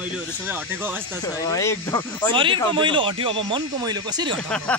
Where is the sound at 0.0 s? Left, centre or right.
Centre.